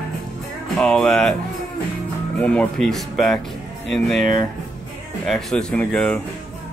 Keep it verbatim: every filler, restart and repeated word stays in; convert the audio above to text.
All that. One more piece back in there. Actually, it's gonna go.